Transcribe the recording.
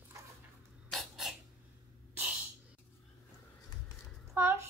Push.